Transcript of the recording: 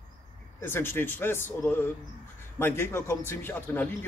Es entsteht Stress oder mein Gegner kommt ziemlich Adrenalin.